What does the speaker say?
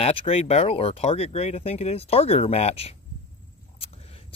Match grade barrel, or target grade, I think it is. Target or match. It's